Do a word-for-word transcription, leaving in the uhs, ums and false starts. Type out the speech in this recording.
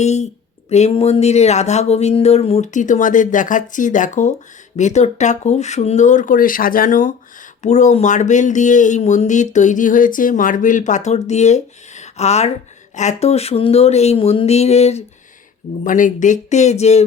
এই প্রেম মন্দিরে রাধা গোবিন্দর মূর্তি তোমাদের দেখাচ্ছি। দেখো, ভেতরটা খুব সুন্দর করে সাজানো, পুরো মার্বেল দিয়ে এই মন্দির তৈরি হয়েছে, মার্বেল পাথর দিয়ে। আর এত সুন্দর এই মন্দিরের মানে দেখতে যে।